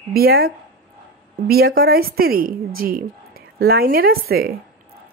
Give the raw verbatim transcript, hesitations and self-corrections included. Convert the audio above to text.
বিয়া বিয়া করা স্ত্রী? জি। লাইনের আছে?